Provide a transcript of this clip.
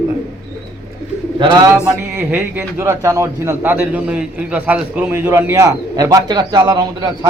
যারা মানে এই হেরিকেন জোড়া চান অরিজিনাল, তাদের জন্য এইটা সাজেস্ট করুন। এই জোড়া নিয়া এর বাচ্চা কাচ্চা আল্লাহর রহমতে।